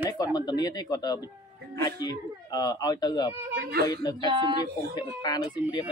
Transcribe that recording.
នេះគាត់មិនធានាទេ គាត់អាចជាឲ្យទៅបីនៅខេត្តសៀមរាប គង្ភបុប្ផានៅសៀមរាប។